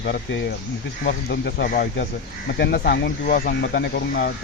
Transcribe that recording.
ते नितीश कुमार सुद्धा तुमच्या सहभागी असं, मग त्यांना सांगून किंवा संगमताने करून.